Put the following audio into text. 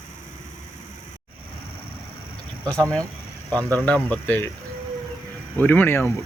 ഇപ്പം സമയം 12:57, 1 മണിയാകുമ്പോൾ.